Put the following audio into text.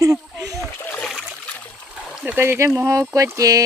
Được cái gì chứ mà qua chè.